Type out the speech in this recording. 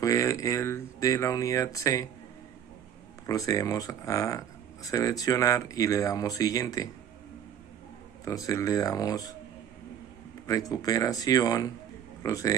Fue el de la unidad C. Procedemos a seleccionar y le damos siguiente. Entonces le damos recuperación, procedemos.